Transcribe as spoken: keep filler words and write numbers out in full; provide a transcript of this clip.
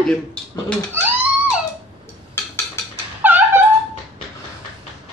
Game.